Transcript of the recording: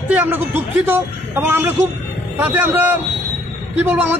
আমরা খুব দুঃখিত এবং আমরা খুব তাতে আমরা কি বলবো, আমাদের।